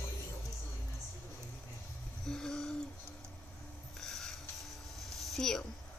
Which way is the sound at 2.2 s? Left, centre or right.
Centre.